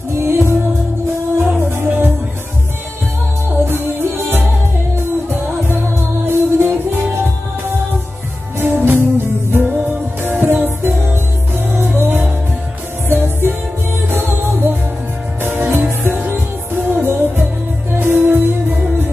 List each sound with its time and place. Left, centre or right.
0.1 s music: right
1.6 s music: right
3.5 s music: right
8.5 s music: right